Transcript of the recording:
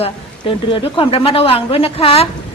เดินเรือด้วยความระมัดระวังด้วยนะคะ